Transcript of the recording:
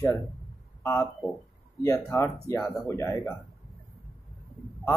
आपको यथार्थ याद हो जाएगा।